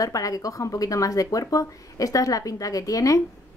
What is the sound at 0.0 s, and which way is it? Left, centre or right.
Speech, left.